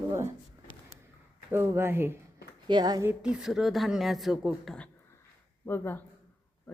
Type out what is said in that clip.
बघा, हे आहे तिसरं धान्याचं कोठार बघा.